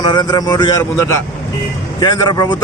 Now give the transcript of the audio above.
నరేంద్ర మోడీ గారు ముందట కేంద్ర ప్రభుత్వం.